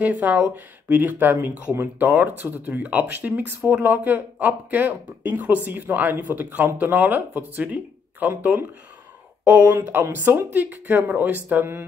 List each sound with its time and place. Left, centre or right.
0.0 s speech: centre